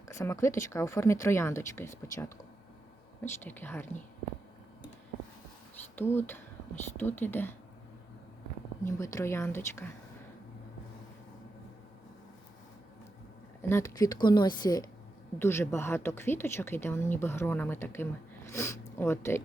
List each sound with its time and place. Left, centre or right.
0.1 s speech: centre
3.4 s speech: centre
6.0 s speech: centre
8.8 s speech: centre
13.6 s speech: centre